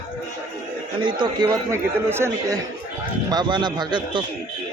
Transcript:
અને એ તો કહેવતમાં કીધેલું છે ને કે બાબાના ભગત તો.